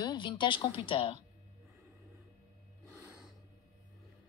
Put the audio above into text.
Vintage Computer.